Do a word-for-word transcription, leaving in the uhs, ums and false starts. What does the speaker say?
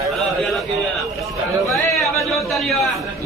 ભાઈ, આ બાજુ આવતા રહ્યો.